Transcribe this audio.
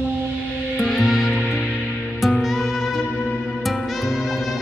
(no speech)